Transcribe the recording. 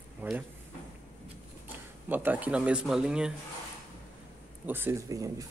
Olha. Vou botar aqui na mesma linha. Vocês veem a